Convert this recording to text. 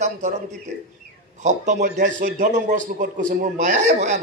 তৰন্তিতে। সপ্তম অধ্যায় 14 নম্বৰ শ্লোকত কৈছে, মোৰ মায়াই ভয়ানক।